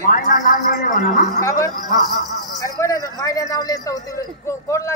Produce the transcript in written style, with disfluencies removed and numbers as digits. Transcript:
मायना नाव नाही लेवाना, हा? का बर? हा. अरे म्हणे मायना नाव लेतो गोड.